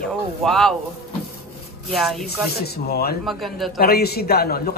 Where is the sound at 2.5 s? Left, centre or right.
Left.